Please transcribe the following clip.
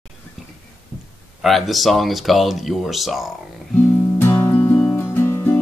All right, this song is called Your Song.